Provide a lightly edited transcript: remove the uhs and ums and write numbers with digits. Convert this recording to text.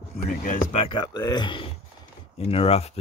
When it goes back up there in the rough.